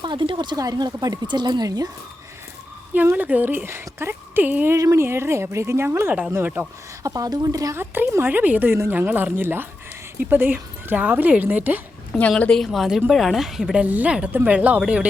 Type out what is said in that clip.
അപ്പോൾ അതിന്റെ കുറച്ച് കാര്യങ്ങളൊക്കെ പഠിപ്പിച്ചെല്ലാം കഴിഞ്ഞ് ഞങ്ങൾ കയറി കറക്റ്റ് 7 മണി 7:30 ആയപ്പോഴേക്കും ഞങ്ങൾ കടന്നു കേട്ടോ. അപ്പോൾ അതുകൊണ്ട് രാത്രി മഴ പെയ്തെന്ന് ഞങ്ങൾ അറിഞ്ഞില്ല. ഇപ്പോൾ ദേ രാവിലെ എഴുന്നേറ്റ് ഞങ്ങൾ ദേ വരുമ്പോഴാണ് ഇവിടെ എല്ലായിടത്തും വെള്ളം അവിടെ ഇവിടെ.